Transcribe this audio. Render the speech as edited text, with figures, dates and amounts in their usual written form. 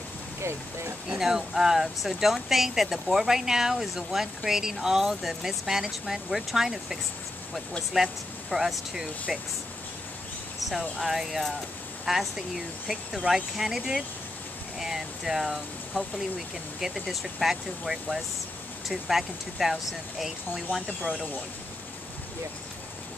Okay, thank You know, so don't think that the board right now is the one creating all the mismanagement. We're trying to fix what was left for us to fix. So I ask that you pick the right candidate, and hopefully we can get the district back to where it was back in 2008 when we won the Broad Award. Yes.